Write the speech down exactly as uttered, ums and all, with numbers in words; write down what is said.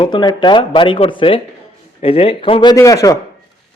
নতুন একটা বাড়ি করছে। এই যে কমল ভাই, এদিকে আসো।